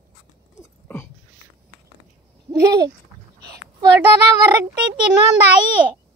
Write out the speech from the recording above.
ಫೋಟೋನ ಬರಕ್ತೈತಿ ಇನ್ನೊಂದ್ ಆಯಿ.